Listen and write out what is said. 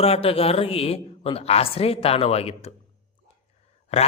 ಹೋರಾಟಗಾರರಿಗೆ ಒಂದು ಆಶ್ರಯ ತಾಣವಾಗಿತ್ತು.